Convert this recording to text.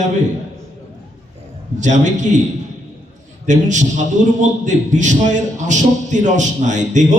যাবে? যাবে কি? দেখুন, সাধুর মধ্যে বিষয়ের আসক্তি রস নাই, দেহ।